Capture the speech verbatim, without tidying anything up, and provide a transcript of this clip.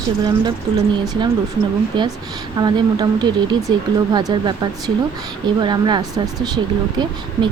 সেগুলো আমরা তুলে নিয়েছিলাম। রসুন এবং পেঁয়াজ আমাদের মোটামুটি রেডি, যেগুলো ভাজার ব্যাপার ছিল। এবার আমরা আস্তে আস্তে সেগুলোকে।